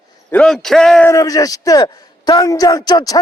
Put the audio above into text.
이런 개놈 자식들 당장 쫓아.